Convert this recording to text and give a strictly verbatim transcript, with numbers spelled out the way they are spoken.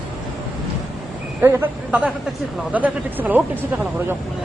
এই একটা দাদা, একটা ট্যাক্সি খেলা, দাদা, একটা ট্যাক্সি খেলা, ও ট্যাক্সিটা খেলা করে যাও।